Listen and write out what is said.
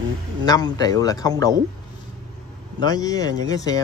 5 triệu là không đủ. Đối với những cái xe.